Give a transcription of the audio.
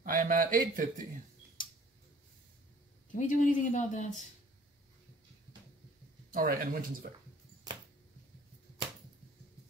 I am at 850. Can we do anything about that? All right, and Winton's effect.